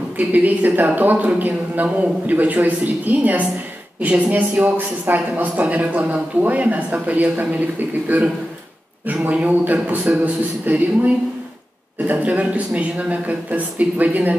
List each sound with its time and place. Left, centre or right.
0.2 s a man's voice: right
12.1 s a man's voice: right